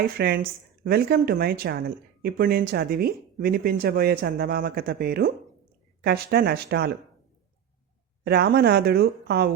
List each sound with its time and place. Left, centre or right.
0.2 s speech: right
8.2 s speech: right